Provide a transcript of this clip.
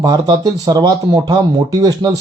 भारतातील सर्वात मोठा मोटिवेशनल.